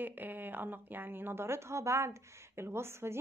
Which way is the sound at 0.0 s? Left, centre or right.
Right.